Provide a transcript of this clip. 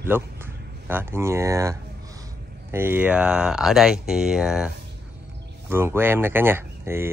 Lúc đó thì ở đây thì vườn của em nè cả nhà. Thì.